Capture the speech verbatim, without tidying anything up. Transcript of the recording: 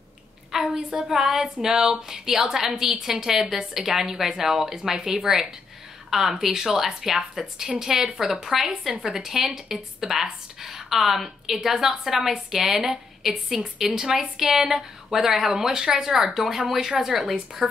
Are we surprised? No. The Elta M D Tinted, this again, you guys know, is my favorite um, facial S P F that's tinted. For the price and for the tint, it's the best. Um, it does not sit on my skin. It sinks into my skin. Whether I have a moisturizer or don't have a moisturizer, it lays perfect.